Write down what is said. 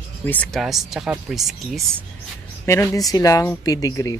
Whiskas, tsaka Friskies. Meron din silang Pedigree.